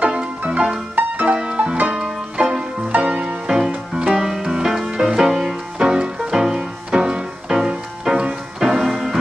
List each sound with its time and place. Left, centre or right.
0.0 s music: right
0.9 s music: right
1.3 s music: right
3.0 s music: right
3.4 s music: centre